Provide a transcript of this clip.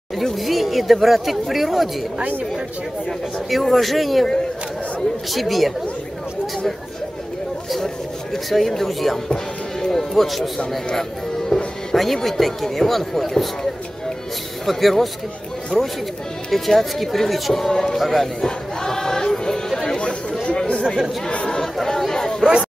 Любви и доброты к природе и уважения к себе и к своим друзьям. Вот что самое главное. А не быть такими. Вон ходят с папироской, бросить эти адские привычки поганые.